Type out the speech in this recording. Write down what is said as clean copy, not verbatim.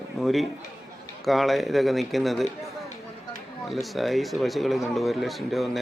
മുരി കാള ഇതൊക്കെ നിൽക്കുന്നത്. നല്ല സൈസ് പശുക്കളൊക്കെ ഉണ്ട്. 1 ലക്ഷം രൂപ, 1.